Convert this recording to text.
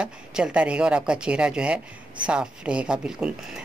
चलता रहेगा और आपका चेहरा जो है साफ़ रहेगा बिल्कुल।